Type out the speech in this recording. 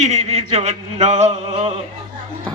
জন্য।